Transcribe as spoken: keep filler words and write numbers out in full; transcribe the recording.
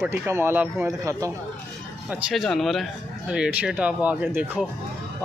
पट्टी का माल आपको मैं दिखाता हूँ। अच्छे जानवर हैं, रेट शेट आप आके देखो।